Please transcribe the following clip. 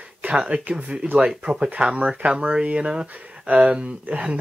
Like proper camera, you know. And